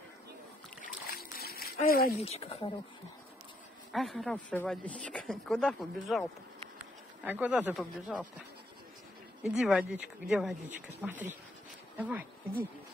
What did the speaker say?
Ай, водичка хорошая. Ай, хорошая водичка. Куда побежал-то? А куда ты побежал-то? Иди, водичка. Где водичка? Смотри. Давай, иди.